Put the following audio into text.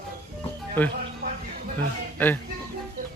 Eh. Eh. Eh.